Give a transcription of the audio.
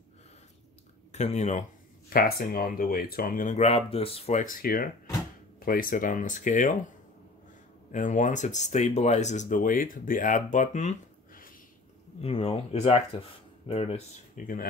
Can, you know, passing on the weight. So I'm gonna grab this flex here, place it on the scale, and once it stabilizes the weight, the add button, you know, is active. There it is. You can